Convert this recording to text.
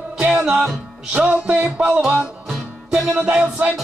Кена, желтый болван, ты мне надоел своим.